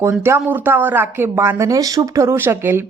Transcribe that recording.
कोणत्या मुहूर्तावर राखी बांधणे शुभ ठरू शकेल?